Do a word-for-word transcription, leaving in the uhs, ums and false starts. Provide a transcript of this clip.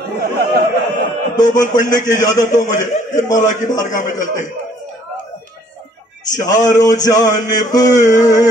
दो बंद पढ़ने की इजाजत हो मुझे, फिर मौला की बारगाह में चलते हैं। चारों जानिब।